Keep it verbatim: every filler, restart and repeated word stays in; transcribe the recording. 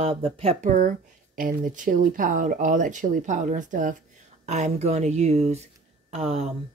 Uh, the pepper and the chili powder, all that chili powder and stuff, I'm gonna use um,